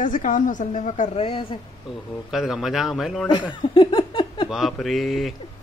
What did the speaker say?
ऐसे कान मसलने में कर रहे हैं ऐसे। ओहो कद का मजा है लौंडा का। बाप रे।